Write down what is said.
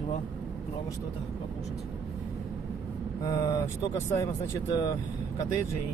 Снова что-то покушать. Что касаемо, значит, коттеджей.